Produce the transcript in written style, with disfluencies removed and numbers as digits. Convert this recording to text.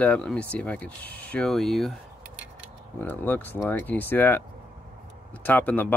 Up. Let me see if I can show you what it looks like. Can you see that? The top and the